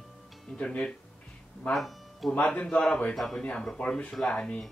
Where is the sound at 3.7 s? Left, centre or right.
Left.